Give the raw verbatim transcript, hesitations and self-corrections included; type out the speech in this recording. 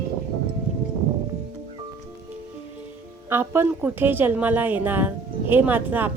आपण कुठे जन्माला येणार हे मात्र.